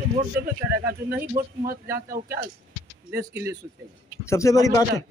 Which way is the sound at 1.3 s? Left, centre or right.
Right.